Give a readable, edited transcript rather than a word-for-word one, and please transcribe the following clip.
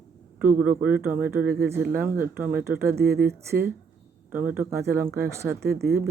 টুকরো করে টমেটো রেখেছিলাম, টমেটোটা দিয়ে দিচ্ছি। টমেটো কাঁচা লঙ্কা একসাথে দিয়ে।